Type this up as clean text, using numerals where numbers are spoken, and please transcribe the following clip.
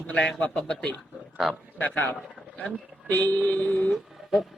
แรงกว่าปกติ ครับ นะครับงั้นปี